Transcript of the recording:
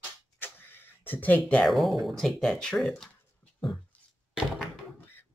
To take that role, take that trip.